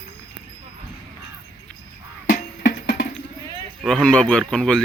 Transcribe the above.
రోహన్ బాబు గారు కొనుగోలు.